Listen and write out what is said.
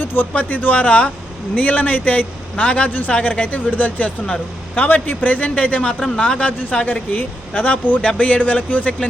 ఉత్పత్తి ద్వారా నీళ్ళనైతే నాగార్జున సాగర్కి అయితే విడుదల చేస్తున్నారు. కాబట్టి ప్రెజెంట్ అయితే మాత్రం నాగార్జున సాగర్కి దాదాపు 77,000 క్యూసెక్ల.